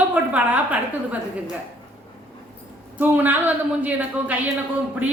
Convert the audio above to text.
போட்டு பாடா படுத்தது பார்த்துக்குங்க. தூங்குனாலும் வந்து மூஞ்சி எனக்கும் கை எனக்கும் இப்படி.